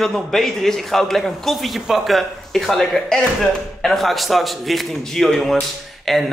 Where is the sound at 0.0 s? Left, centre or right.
Centre.